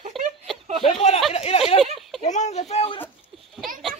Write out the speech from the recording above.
Ven, bola, mira, mira, mira. Cómanse feo, mira.